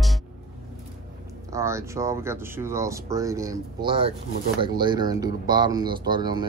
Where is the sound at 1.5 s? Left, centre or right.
Centre.